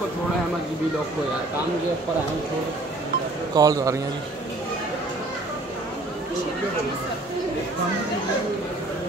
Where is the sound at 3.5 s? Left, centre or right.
Centre.